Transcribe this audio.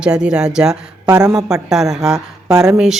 ராஜாதிராஜா பரம பட்டாரகா.